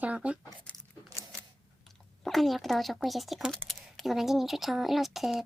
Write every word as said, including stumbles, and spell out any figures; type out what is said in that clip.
들어가고요. 포카는 이렇게 넣어줬고 이제 스티커. 이거 면지님 출처 일러스트.